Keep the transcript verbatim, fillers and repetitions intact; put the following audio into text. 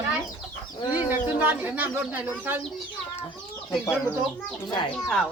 นี่นะขึ้นบ้านนี่ก็น้ำล้นไทยล้นทัน ติ่งจนบ่ตก ใช่ ข้าว